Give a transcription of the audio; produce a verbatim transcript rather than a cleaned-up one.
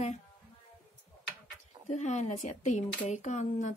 Thứ hai là sẽ tìm cái con.